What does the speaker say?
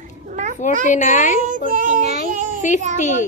49, 49, 50.